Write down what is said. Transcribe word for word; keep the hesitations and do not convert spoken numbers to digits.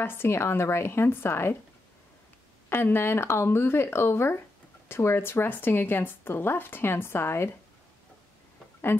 Resting it on the right hand side, and then I'll move it over to where it's resting against the left hand side and